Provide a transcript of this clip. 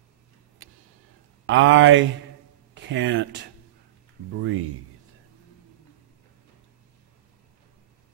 I can't breathe.